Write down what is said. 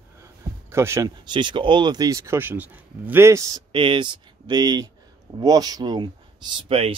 Cushion. So you've got all of these cushions. This is the washroom space.